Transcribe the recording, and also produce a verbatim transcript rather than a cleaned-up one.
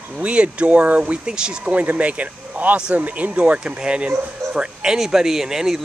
We adore her. We think she's going to make an awesome indoor companion for anybody in any